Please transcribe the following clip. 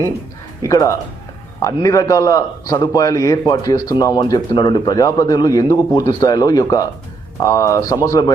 ఇక్కడ అన్ని రకాల సదుపాయాలు ఏర్పాటు చేస్తున్నాము అని చెప్తున్నటువంటి ప్రజాప్రతినిధులు ఎందుకు పూర్తి స్థాయిలో ఈ యొక్క సమస్యలపై